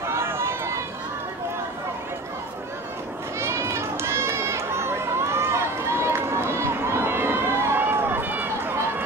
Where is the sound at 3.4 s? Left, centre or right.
Right.